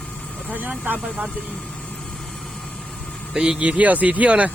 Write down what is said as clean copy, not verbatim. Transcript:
ถ้าอย่างนั้นตามไปบานตะอี แต่อีกกี่เที่ยวสี่เที่ยวนะ